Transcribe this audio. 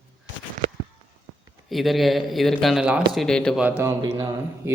இதற்கான last date பார்த்தோம் அப்படின்னா.